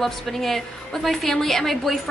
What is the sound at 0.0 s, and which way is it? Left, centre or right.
A woman's voice, centre.